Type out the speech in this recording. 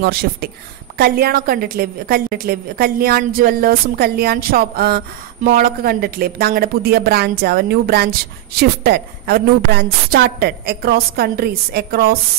Or shifting. കല്യാണമൊക്കെ കണ്ടിട്ടില്ലേ? Kalyan ജ്വല്ലേഴ്സും Kalyan shop മോളൊക്കെ കണ്ടിട്ടില്ലേ? ഞങ്ങളുടെ പുതിയ branch, our new branch shifted, our new branch started across countries, across.